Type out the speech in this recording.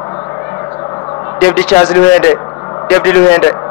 David Charles Luhende, David Luhende.